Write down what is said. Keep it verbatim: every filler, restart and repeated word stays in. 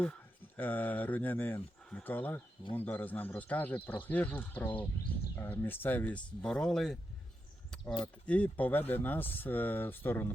Е, Рунянин Микола, він зараз нам розкаже про хижу, про е, місцевість Бороли. От, і поведе нас е, в сторону.